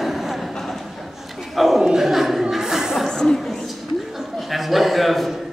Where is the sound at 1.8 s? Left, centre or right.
Centre.